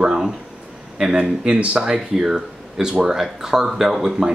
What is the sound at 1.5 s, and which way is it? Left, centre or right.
Speech, right.